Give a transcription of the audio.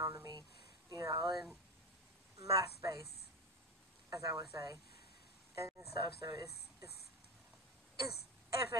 To me, you know, in my space, as I would say, and stuff. So it's effing.